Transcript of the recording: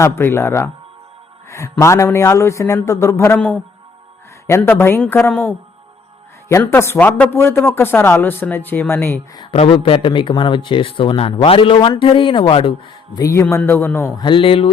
ప్రియులారా, మానవుని ఆలోచన ఎంత దుర్భరము, ఎంత భయంకరము, ఎంత స్వార్థపూరితం ఒక్కసారి ఆలోచన చేయమని ప్రభు పేట మీకు మనవి చేస్తూ ఉన్నాను. వారిలో ఒంటరి అయిన వాడు 1000 మందగును. హల్లెలూయా.